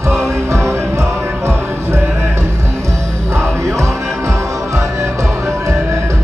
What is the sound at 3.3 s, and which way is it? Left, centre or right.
Music, right.